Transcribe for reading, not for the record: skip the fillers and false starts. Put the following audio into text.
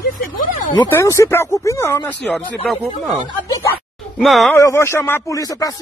De segurança. Não tem, não se preocupe não, minha senhora, não se preocupe não. Não, eu vou chamar a polícia pra